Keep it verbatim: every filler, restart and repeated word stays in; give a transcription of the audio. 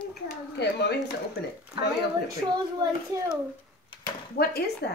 Okay, Mommy has to open it. Mommy, open it for you. Chose one too. What is that?